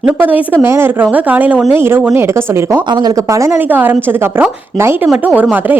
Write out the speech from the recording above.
30 வயசுக்கு மேலே இருக்கிறவங்க காலையில் ஒன்று இரவு ஒன்று எடுக்க சொல்லியிருக்கோம். அவங்களுக்கு பலனளிக்க ஆரம்பிச்சதுக்கு அப்புறம் நைட்டு மட்டும் ஒரு மாத்திரை.